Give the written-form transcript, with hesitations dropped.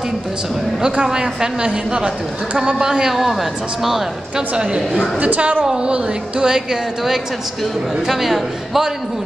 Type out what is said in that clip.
Din bøsserøv. Nu kommer jeg fandme og henter dig, du. Du kommer bare herover, mand. Så smadrer jeg dig. Kom så her. Det tør du overhovedet ikke. Du er ikke til en skide, mand. Kom her. Hvor er din hund?